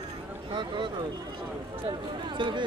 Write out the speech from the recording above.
हाँ, करो। चलो।